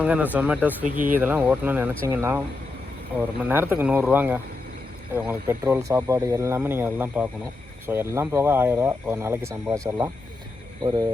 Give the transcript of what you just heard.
இந்த ஜொமேட்டோ, ஸ்விக்கி இதெல்லாம் ஓட்டணும்னு நினச்சிங்கன்னா ஒரு மணி நேரத்துக்கு 100 ரூவாங்க. உங்களுக்கு பெட்ரோல், சாப்பாடு எல்லாமே நீங்கள் அதெல்லாம் பார்க்கணும். ஸோ எல்லாம் போக 1000 ரூபா ஒரு நாளைக்கு சம்பாதிச்சிடலாம். ஒரு